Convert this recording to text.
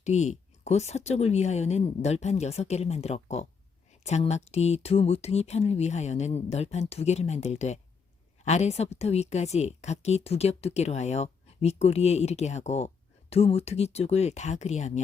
뒤 곧 서쪽을 위하여는 널판 6개를 만들었고 장막 뒤 두 모퉁이 편을 위하여는 널판 2개를 만들되 아래서부터 위까지 각기 2겹 두께로 하여 윗꼬리에 이르게 하고 두 모퉁이 쪽을 다 그리하며.